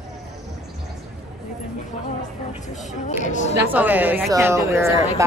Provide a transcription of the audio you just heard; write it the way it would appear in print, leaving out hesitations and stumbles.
That's all I'm doing. I can't do it.